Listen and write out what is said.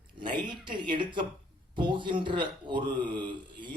Night எடுக்க போகின்ற ஒரு.